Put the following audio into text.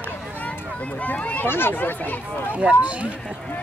Barney's looks up. Yep.